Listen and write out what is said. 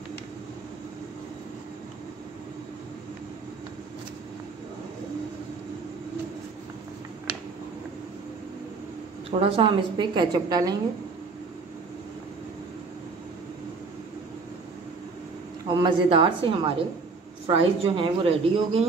थोड़ा सा हम इस पर केचप डालेंगे और मज़ेदार से हमारे फ्राइज़ जो हैं वो रेडी हो गए हैं।